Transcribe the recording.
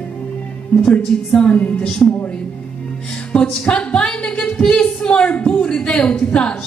M'u përgjigj zani i dëshmorit. Po çka të baj me këtë plis mor burrë i dheut i thash.